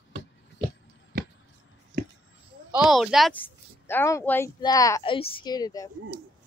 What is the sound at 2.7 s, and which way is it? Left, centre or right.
Speech, centre.